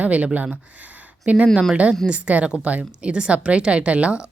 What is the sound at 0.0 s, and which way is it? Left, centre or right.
A woman's voice, right.